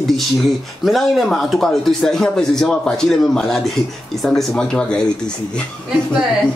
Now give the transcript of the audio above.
Déchiré. Maintenant, il est en tout cas le truc, il n'y a pas de souci, on va partir, il est même malade. Il sent que c'est moi qui va gagner le truc.